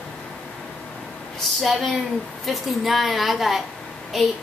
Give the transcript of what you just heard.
7:59. I got 8.